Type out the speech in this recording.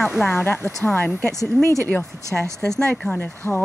Out loud at the time gets it immediately off your chest. There's no kind of